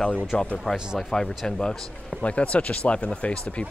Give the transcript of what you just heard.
Will drop their prices like $5 or $10. Like, that's such a slap in the face to people.